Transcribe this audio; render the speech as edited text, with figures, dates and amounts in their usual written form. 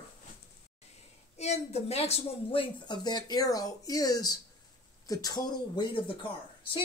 And the maximum length of that arrow is the total weight of the car. Say